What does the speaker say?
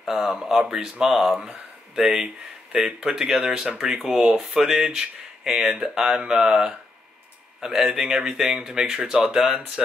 Aubreigh's mom. They put together some pretty cool footage, and I'm editing everything to make sure it's all done.